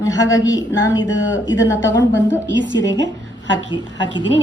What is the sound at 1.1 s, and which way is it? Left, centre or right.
Speech, left.